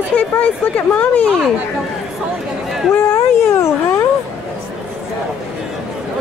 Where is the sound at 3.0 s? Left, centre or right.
Left.